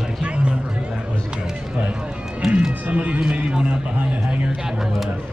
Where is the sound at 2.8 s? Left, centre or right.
Right.